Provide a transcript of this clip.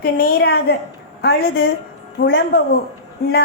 நேராக அழுது புலம்பவோ.